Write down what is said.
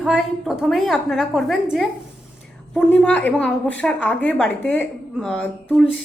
হয়, প্রথমেই আপনারা করবেন যে পূর্ণিমা এবং অমাবস্যার আগে বাড়িতে তুলসী।